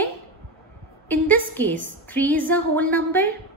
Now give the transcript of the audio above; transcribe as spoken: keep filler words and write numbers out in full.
In this case, three is a whole number.